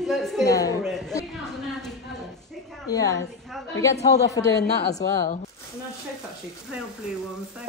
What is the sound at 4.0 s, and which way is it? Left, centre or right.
Speech, left.